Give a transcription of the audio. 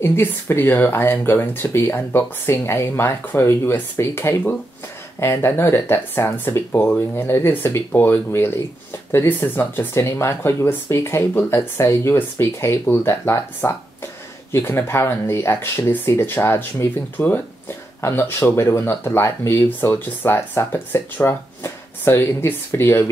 In this video I am going to be unboxing a micro USB cable, and I know that that sounds a bit boring, and it is a bit boring really. But this is not just any micro USB cable, it's a USB cable that lights up. You can apparently actually see the charge moving through it. I'm not sure whether or not the light moves or just lights up, etc. So in this video